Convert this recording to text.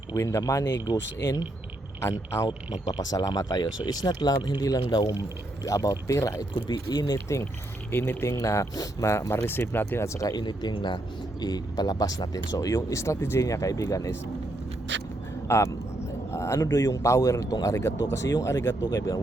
When the money goes in and out, magpapasalamat tayo. So it's not lang, hindi lang daw about pera. It could be anything, anything na ma-receive natin at saka anything na ipalabas natin. So yung strategy niya, kaibigan, is ano do yung power nitong arigato, kasi yung arigato, kaibigan.